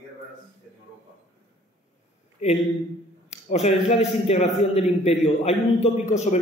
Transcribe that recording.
Guerras en Europa. O sea, es la desintegración del imperio. Hay un tópico sobre